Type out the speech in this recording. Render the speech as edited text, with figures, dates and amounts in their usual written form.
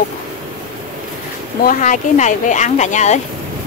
Mua hai cái này về ăn cả nhà ơi.